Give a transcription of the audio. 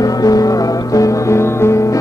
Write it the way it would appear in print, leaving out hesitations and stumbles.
(no speech)